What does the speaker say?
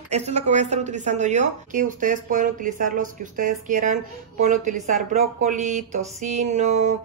Esto es lo que voy a estar utilizando yo. Aquí ustedes pueden utilizar los que ustedes quieran. Pueden utilizar brócoli, tocino,